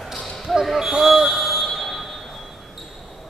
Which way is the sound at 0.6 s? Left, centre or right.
Centre.